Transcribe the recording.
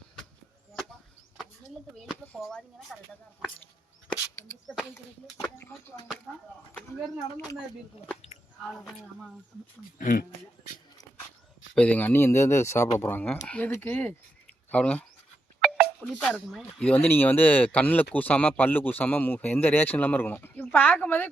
இப்போ இது எங்கள் அண்ணி வந்து வந்து சாப்பிட போகிறாங்க. எதுக்கு? சாப்பிடுங்க. புளிப்பா இருக்குமே. இது வந்து நீங்கள் வந்து கண்ணில் கூசாமல், பல்லு கூசாமல், எந்த ரியாக்ஷன் இல்லாமல் இருக்கணும். இப்போ பார்க்கும்போதே.